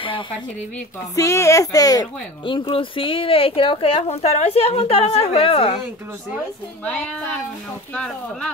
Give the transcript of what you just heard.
Voy a buscar chiribico. Sí, inclusive creo que ya juntaron. Sí, ya juntaron el juego. Sí, inclusive. Sí. Vaya a buscar por.